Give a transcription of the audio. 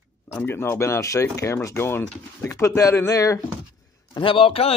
I'm getting all bent out of shape. Camera's going. They can put that in there and have all kinds.